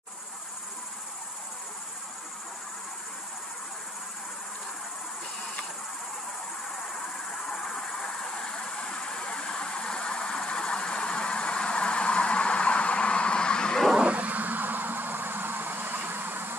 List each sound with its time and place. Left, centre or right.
7.4 s vehicle: centre
14.0 s vehicle: right